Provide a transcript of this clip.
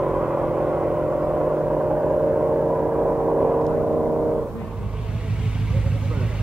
(no speech)